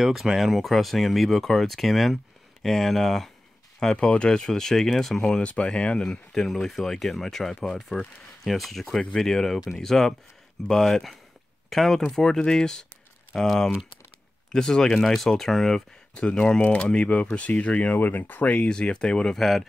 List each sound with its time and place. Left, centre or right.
0.0 s speech: centre
3.8 s speech: centre
4.6 s speech: centre
5.4 s speech: left
6.3 s speech: centre
12.1 s speech: centre
17.9 s speech: left
18.6 s speech: centre
19.3 s speech: centre